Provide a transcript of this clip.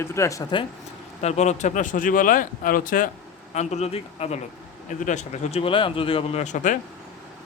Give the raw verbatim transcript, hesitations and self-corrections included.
এই দুটো একসাথে। তারপর হচ্ছে আপনার সচিবালয় আর হচ্ছে আন্তর্জাতিক আদালত, এই দুটো একসাথে। সচিবালয়, আন্তর্জাতিক আদালত একসাথে।